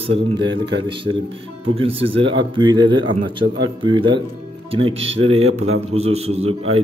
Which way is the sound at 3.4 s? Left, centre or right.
Right.